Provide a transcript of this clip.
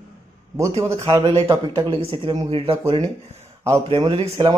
ବହୁତ ହି ମୋତେ ଖରାପ ଲାଗିଲା ଏଇ ଟପିକ୍ଟାକୁ ନେଇକି, ସେଥିପାଇଁ ମୁଁ ଭିଡ଼ିଓଟା କରିନି। ଆଉ ପ୍ରେମ ଲିରିକ୍ସ ହେଲା।